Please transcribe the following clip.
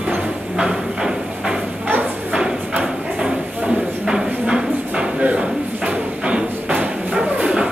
Ja.